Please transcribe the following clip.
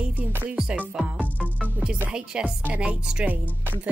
Avian flu so far, which is the H5N8 strain confirmed.